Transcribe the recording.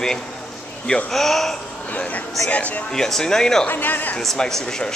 You go, and then say it. Yeah, so now you know. I know now. This mic's super sharp.